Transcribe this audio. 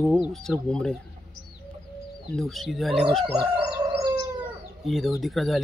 वो उस तरफ घूम रहे हैं, दूसरी जाली उस पार। ये देखो दिख रहा जाली।